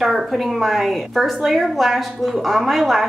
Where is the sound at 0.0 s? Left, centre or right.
Centre.